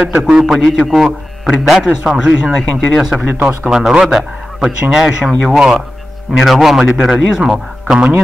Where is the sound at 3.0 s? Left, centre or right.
Centre.